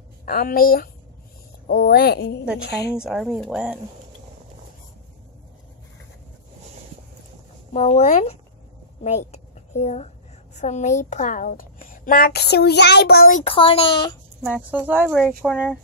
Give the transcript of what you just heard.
Army win. The Chinese army win. Marine made here for me proud. Maxwell's Library Corner. Maxwell's Library Corner.